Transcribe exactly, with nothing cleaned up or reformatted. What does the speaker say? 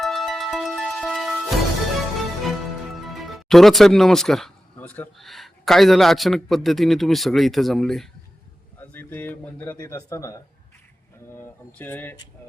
थोरात साहेब, नमस्कार. नमस्कार. काय झालं, अचानक पद्धतीने तुम्ही सगळे इथं जमले? आज इथे मंदिरात येत असताना अ, आमचे.